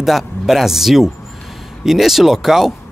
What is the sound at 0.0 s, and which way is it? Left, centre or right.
Speech, centre.